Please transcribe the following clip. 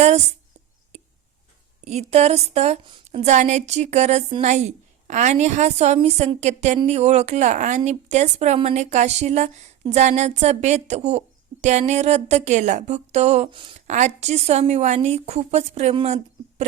इतरत्र जाण्याची गरज नाही. आणि हा स्वामी संकेत त्यांनी ओळखला आणि त्याचप्रमाणे काशीला जाण्याचा बेत त्याने रद्द केला. भक्त हो, आजची स्वामीवाणी खूपच.